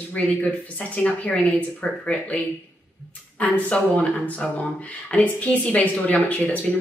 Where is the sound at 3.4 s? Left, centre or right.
Left.